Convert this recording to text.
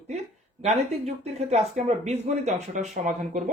গাণিতিক যুক্তির ক্ষেত্রে আজকে আমরা বীজগণিত অংশটার সমাধান করব।